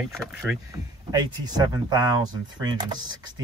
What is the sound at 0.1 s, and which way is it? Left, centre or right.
Speech, centre.